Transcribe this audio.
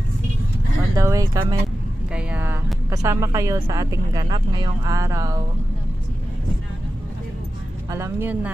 On the way kami. Kaya kasama kayo sa ating ganap ngayong araw. Alam niyo na.